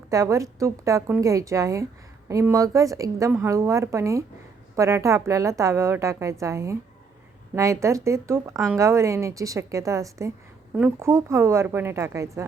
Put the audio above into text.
त्यावर तूप टाकून घ्यायचे आहे आणि मगच एकदम हळूवारपणे पराठा आपल्याला तव्यावर टाकायचा आहे, नाहीतर ते तूप अंगावर येण्याची शक्यता असते, म्हणून खूप हळूवारपणे टाकायचं.